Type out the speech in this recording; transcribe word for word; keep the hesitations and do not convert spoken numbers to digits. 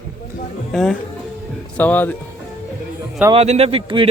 ഏ സവാദ്, സവാദിന്റെ പിക്ക് വീഡിയോ.